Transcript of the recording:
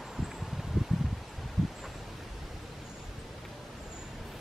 (no speech)